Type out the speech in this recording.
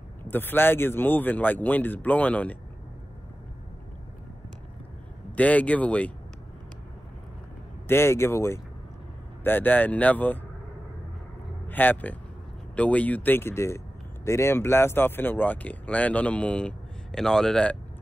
The flag is moving like wind is blowing on it. Dead giveaway. Dead giveaway. That never happened the way you think it did. They didn't blast off in a rocket, land on the moon, and all of that.